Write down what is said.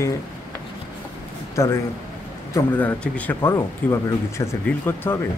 তাহলে তোমরা যারা চিকিৎসা করো কীভাবে রোগীর সাথে ডিল করতে হবে।